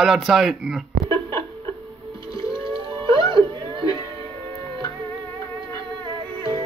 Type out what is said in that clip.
Aller Zeiten.